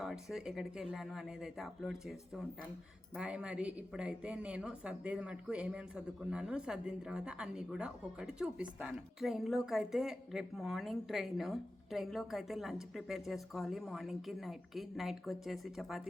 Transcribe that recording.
Shorts ఎక్కడికి వెళ్ళాను అనేది అయితే అప్లోడ్ చేస్తూ ఉంటాను. బాయ్. మరి ఇప్పుడైతే నేను సర్దేది మటుకు ఏమేమి సర్దుకున్నాను, సర్దిన తర్వాత అన్నీ కూడా ఒక్కొక్కటి చూపిస్తాను. ట్రైన్లోకి అయితే రేపు మార్నింగ్ ట్రైన్లోకి అయితే లంచ్ ప్రిపేర్ చేసుకోవాలి మార్నింగ్కి, నైట్కి. నైట్కి వచ్చేసి చపాతీ.